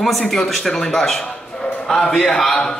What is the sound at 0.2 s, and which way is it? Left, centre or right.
A man's voice, centre.